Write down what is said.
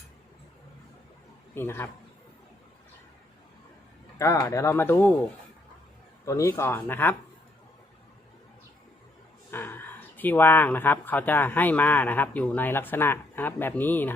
นี่นะครับ ก็เดี๋ยวเรามาดู ตัวนี้ก่อนนะครับ ที่ว่างนะครับ เขาจะให้มานะครับ อยู่ในลักษณะนะครับแบบนี้นะ